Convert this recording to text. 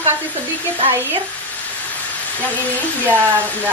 Kasih sedikit air yang ini biar nggak.